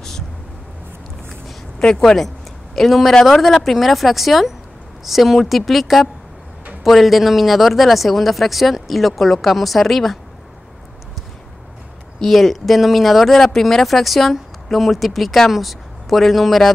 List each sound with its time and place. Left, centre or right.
1.8 s speech: centre
12.2 s speech: centre